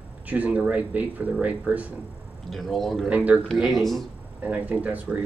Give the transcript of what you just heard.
Choosing the right bait for the right person. They're no longer. And they're creating, and I think that's where